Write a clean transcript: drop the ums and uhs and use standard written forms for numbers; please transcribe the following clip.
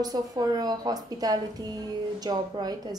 Also for a hospitality job, right, as